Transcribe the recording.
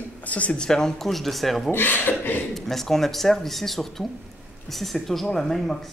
Ça, c'est différentes couches de cerveau. Mais ce qu'on observe ici surtout, ici, c'est toujours le même.